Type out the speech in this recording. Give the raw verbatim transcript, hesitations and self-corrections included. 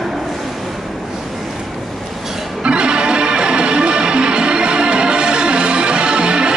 (no speech)